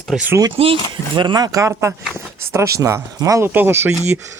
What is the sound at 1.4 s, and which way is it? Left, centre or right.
Speech, right.